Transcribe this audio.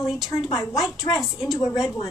Turned my white dress into a red one.